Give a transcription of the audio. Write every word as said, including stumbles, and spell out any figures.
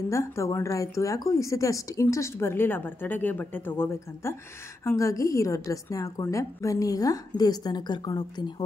ತೊಗೊಂಡ್ರಾಯ್ತು. ಯಾಕೋ ಈ ಸತಿ ಅಷ್ಟು ಇಂಟ್ರೆಸ್ಟ್ ಬರಲಿಲ್ಲ ಬರ್ತಡೇಗೆ ಬಟ್ಟೆ ತೊಗೋಬೇಕಂತ, ಹಾಗಾಗಿ ಇರೋ ಡ್ರೆಸ್ನೇ ಹಾಕೊಂಡೆ. ಬನ್ನಿ ಈಗ ದೇವಸ್ಥಾನಕ್ಕೆ ಕರ್ಕೊಂಡು ಹೋಗ್ತೀನಿ.